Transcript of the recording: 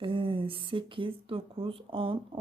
8, 9, 10,